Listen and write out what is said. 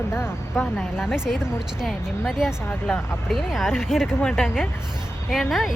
தான் அப்பா நான் எல்லாமே செய்து முடிச்சிட்டேன், நிம்மதியாக சாகலாம் அப்படின்னு யாருமே இருக்க மாட்டாங்க. ஏன்னா